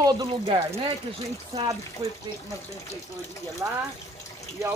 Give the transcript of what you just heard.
Todo lugar, né? Que a gente sabe que foi feita uma benfeitoria lá. E